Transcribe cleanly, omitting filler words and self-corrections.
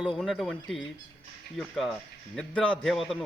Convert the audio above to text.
ఉన్నటువంటి ఈ యొక్క నిద్రా దేవతను.